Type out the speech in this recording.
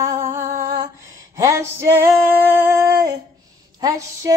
Ẹ ṣé, ẹ ṣé.